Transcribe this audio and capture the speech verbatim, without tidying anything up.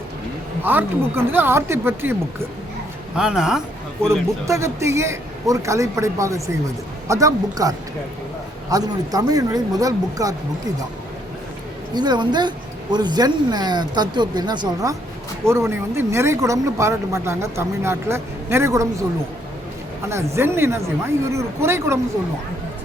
Art புக்குன்றது ஆர்ட்டை பற்றிய book. ஆனால் ஒரு புத்தகத்தையே ஒரு கலைப்படைப்பாக செய்வது, அதுதான் புக் ஆர்ட். அதனுடைய தமிழினுடைய முதல் book art book இதுதான். இதில் வந்து ஒரு ஜென் தத்துவத்தை என்ன சொல்கிறான், ஒருவனை வந்து நிறைகுடம்னு பாராட்ட மாட்டாங்க தமிழ்நாட்டில், நிறைகுடம்னு சொல்லுவோம். ஆனால் ஜென் என்ன செய்வான், இவர் ஒரு குறைகுடம்னு சொல்லுவான்.